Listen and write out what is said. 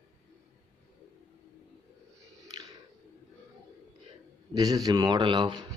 This is the model of